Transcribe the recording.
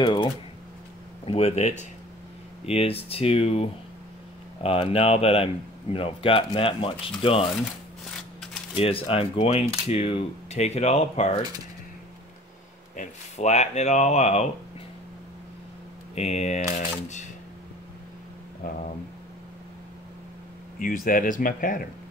Do with it is to, now that I'm, you know, gotten that much done, is I'm going to take it all apart and flatten it all out and use that as my pattern.